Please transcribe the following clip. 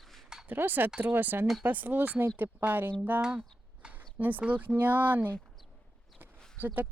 Троша, Троша, непослушний ти парень, да? Неслухняний. Вже так.